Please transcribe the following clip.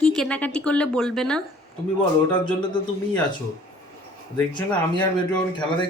কি কেনাকাটি করলে বলবে না? তুমি বলো, ওটার জন্য তো তুমিই আছো। দেখছো না আমি আর বেটু এখন খেলা।